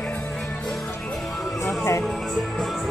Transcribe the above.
Okay.